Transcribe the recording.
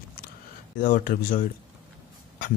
Is our trapezoid.